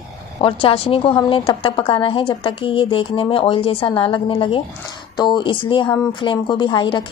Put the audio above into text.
और चाशनी को हमने तब तक पकाना है जब तक कि ये देखने में ऑयल जैसा ना लगने लगे, तो इसलिए हम फ्लेम को भी हाई रखें।